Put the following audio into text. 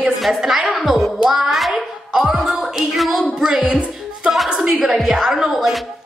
Mess, and I don't know why our little 8-year-old brains thought this would be a good idea. I don't know, like,